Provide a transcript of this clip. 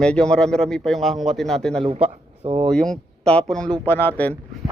Medyo marami-rami pa yung hahangwatin natin na lupa. So yung tapo ng lupa natin,